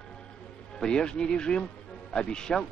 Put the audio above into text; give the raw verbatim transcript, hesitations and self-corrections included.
Прежний режим обещал.